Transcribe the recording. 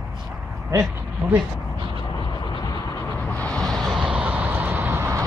Bobby.